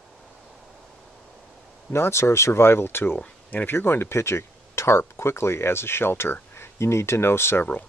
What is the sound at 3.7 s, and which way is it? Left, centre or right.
Speech, left.